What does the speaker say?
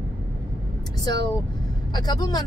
So a couple months